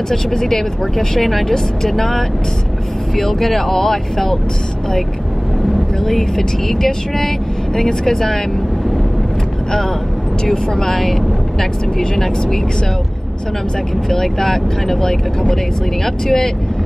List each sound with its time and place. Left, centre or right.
0.1 s speech: centre
6.0 s speech: centre
10.4 s speech: centre
14.0 s speech: centre
16.3 s speech: centre